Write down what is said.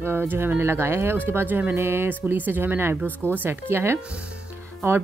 जो है मैंने लगाया है। उसके बाद जो है मैंने स्पूली से जो है मैंने आईब्रोज़ को सेट किया है और।